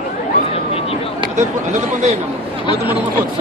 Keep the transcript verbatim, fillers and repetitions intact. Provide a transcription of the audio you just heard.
Andate, andate pa' donde, mi amor. Vamos a tomar una foto.